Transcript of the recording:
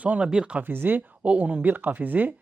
Sonra bir kafizi, o unun bir kafizi.